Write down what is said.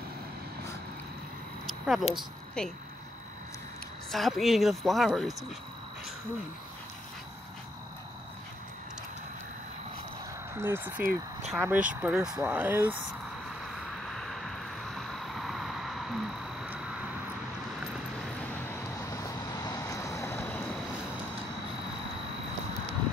Rebels, hey. Stop eating the flowers. There's a few cabbage butterflies.